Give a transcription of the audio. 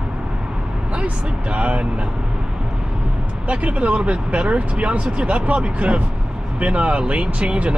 Nicely done. That could have been a little bit better, to be honest with you. That probably could have been a lane change and